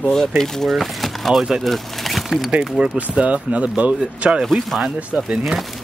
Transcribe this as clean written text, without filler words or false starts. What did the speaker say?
All that paperwork. I always like to keep the paperwork with stuff. Another boat. Charlie, if we find this stuff in here,